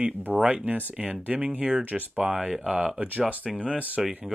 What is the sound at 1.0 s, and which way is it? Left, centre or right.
Speech, right.